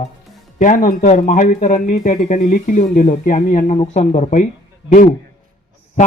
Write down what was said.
त्यानंतर महावितरणनी त्या ठिकाणी लेखी लिहून दिलं की आम्ही यांना नुकसान भरपाई देऊ.